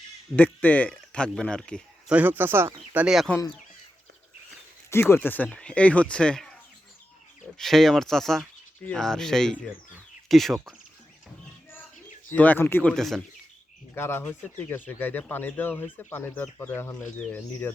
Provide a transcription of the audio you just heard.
দেখতে থাকবেন আর কি। যাই হোক চাচা, তাহলে এখন কি করতেছেন? এই হচ্ছে সেই আমার চাচা আর সেই কৃষক। তো এখন কি করতেছেন? গাড়া হয়েছে, ঠিক আছে, গাড়িটা পানি দেওয়া হয়েছে, পানি দেওয়ার পরে এখন এই যে নিড়ে।